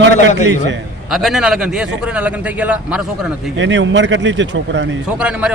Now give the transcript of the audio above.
ઉંમર કેટલી છે? આ બંનેના લગ્ન, એ છોકરીના લગ્ન થઈ ગયેલા, મારા છોકરાના થઈ ગયા. એની ઉંમર કેટલી છે છોકરાની? છોકરાની મારી.